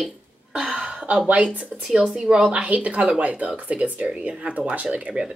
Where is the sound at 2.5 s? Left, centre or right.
Right.